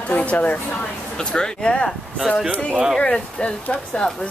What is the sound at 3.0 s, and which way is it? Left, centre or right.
Speech, centre.